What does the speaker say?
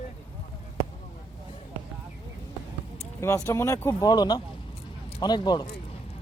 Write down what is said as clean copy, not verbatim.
এই মাছটা মনে হয় খুব বড় না? অনেক বড়।